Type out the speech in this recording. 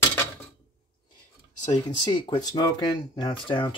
So you can see it quit smoking. Now it's down to